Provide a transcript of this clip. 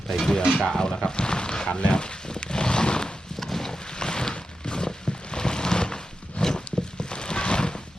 ใส่เกลือกะเอานะครับคั้นแล้ว